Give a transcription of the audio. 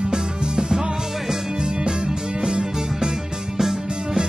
Always.